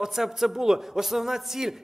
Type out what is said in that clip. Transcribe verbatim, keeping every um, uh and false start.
Оце це було основна ціль.